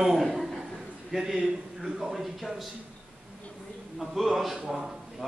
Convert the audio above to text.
Il y a le corps médical aussi? Un peu, hein, je crois.